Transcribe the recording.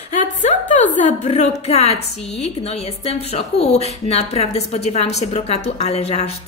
A co to za brokacik? No jestem w szoku. Naprawdę spodziewałam się brokatu, ale że aż